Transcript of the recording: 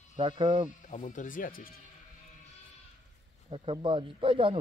Dacă Cam întârziați ești. Dacă bagi, păi da, nu.